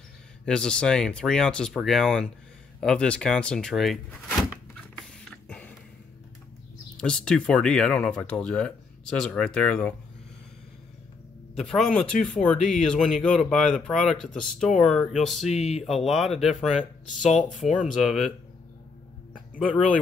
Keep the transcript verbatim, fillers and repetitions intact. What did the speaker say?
Is the same, three ounces per gallon of this concentrate. This is two four D. I don't know if I told you that. It says it right there though. The problem with two four D is when you go to buy the product at the store, you'll see a lot of different salt forms of it, but really